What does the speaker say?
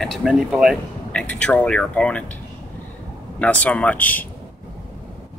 And to manipulate and control your opponent. Not so much.